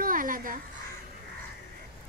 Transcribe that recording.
আলাদা।